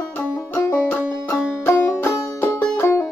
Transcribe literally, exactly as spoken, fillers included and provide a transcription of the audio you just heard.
(no speech)